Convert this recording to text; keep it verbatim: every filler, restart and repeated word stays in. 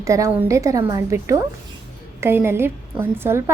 ಈ ಥರ ಉಂಡೆ ಥರ ಮಾಡಿಬಿಟ್ಟು ಕೈನಲ್ಲಿ ಒಂದು ಸ್ವಲ್ಪ.